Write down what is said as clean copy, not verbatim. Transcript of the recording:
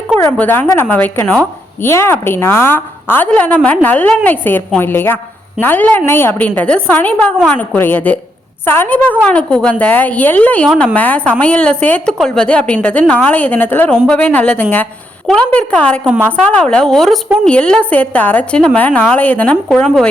குழம்பு தாங்க நம்ம வைக்கணும். ஏன் அப்படின்னா அதில் நம்ம நல்லெண்ணெய் சேர்ப்போம் இல்லையா? நல்லெண்ணெய் அப்படின்றது சனி பகவானுக்குரியது. சனி பகவானுக்கு உகந்த எள்ளையும் நம்ம சமையலில் சேர்த்து கொள்வது அப்படின்றது நாளைய தினத்தில் ரொம்பவே நல்லதுங்க. குழம்பிற்கு அரைக்கும் மசாலாவில் ஒரு ஸ்பூன் எள்ளை சேர்த்து அரைச்சி நம்ம நாளைய தினம் குழம்பு.